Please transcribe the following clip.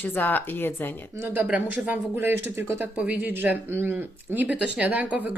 Się za jedzenie. No dobra, muszę Wam w ogóle jeszcze tylko tak powiedzieć, że niby to śniadanko wygląda.